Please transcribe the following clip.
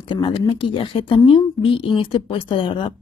Tema del maquillaje, también vi en este puesto, la verdad,